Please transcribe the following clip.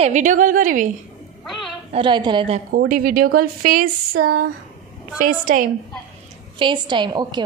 Video call କରିବି, ରହିଥା ରହିଥା। କେଉଁଠି video call? FaceTime, okay.